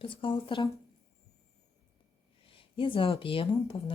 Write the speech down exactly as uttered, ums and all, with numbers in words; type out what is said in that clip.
Бюстгальтера. І за об'ємом.